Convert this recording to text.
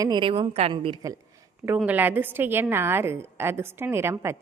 நிறைவும் காண்பீர்கள். இன்று உங்கள் அதிர்ஷ்ட எண் 6, அதிர்ஷ்ட நிறம் பச்சை.